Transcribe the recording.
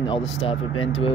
All the stuff I've been through.